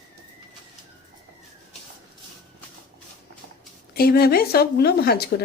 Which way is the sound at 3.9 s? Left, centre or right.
Left.